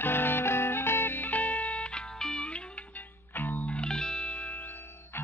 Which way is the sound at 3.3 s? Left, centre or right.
Left.